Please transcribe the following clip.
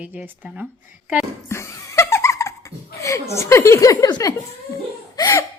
చేస్తాను. సో ఇదిగోండి ఫ్రెండ్స్.